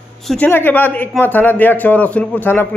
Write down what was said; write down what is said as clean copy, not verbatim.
सूचना के बाद एकमा थानाध्यक्ष और रसूलपुर थाना।